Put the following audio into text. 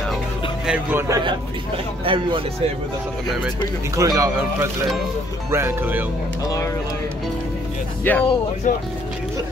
Everyone is here with us at the moment, including our own president, Ryan Khalil. Hello, hello. Yes. Yeah. Oh, what's up?